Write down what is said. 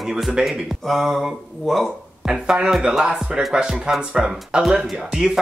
He was a baby. Well. And finally, the last Twitter question comes from Olivia. Do you